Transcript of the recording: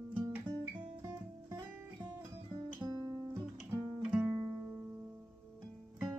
(no speech)